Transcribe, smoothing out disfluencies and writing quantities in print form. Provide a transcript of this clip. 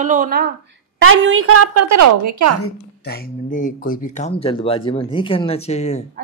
चलो ना, टाइम यूं ही खराब करते रहोगे क्या? अरे टाइम नहीं, कोई भी काम जल्दबाजी में नहीं करना चाहिए।